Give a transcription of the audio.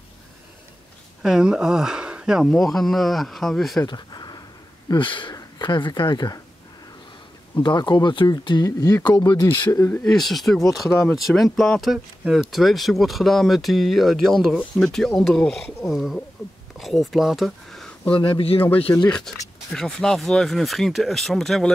En ja, morgen gaan we weer verder. Dus ik ga even kijken. Want daar komen natuurlijk hier komen die, het eerste stuk wordt gedaan met cementplaten. En het tweede stuk wordt gedaan met die andere golfplaten. Want dan heb ik hier nog een beetje licht. Ik ga vanavond wel even een vriend, zometeen wel.